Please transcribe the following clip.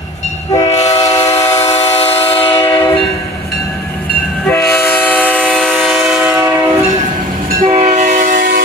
(no speech)